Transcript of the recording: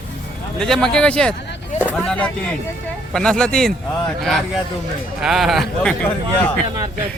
त्याचे मके कसे आहेत? 50ला 3. 50ला 3. हा, चार घ्या तुम्ही. हा. लवकर घ्या.